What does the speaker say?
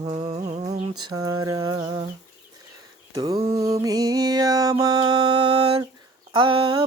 ছাড়া। তুমি আমার।